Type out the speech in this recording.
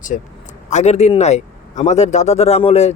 আগের দিন নাই, আমাদের দাদাদের আমলে।